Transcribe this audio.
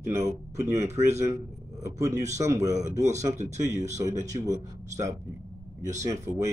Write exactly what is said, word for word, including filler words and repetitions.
You know, putting you in prison, or putting you somewhere, or doing something to you so that you will stop your sinful ways.